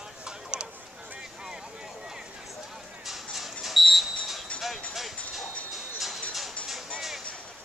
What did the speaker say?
Hey, hey.